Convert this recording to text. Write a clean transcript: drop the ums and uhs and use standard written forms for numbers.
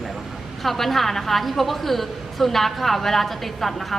อะไรบ้างครับ ค่ะปัญหานะคะที่พบก็คือสุนัขค่ะ เวลาจะติดสัตว์นะคะ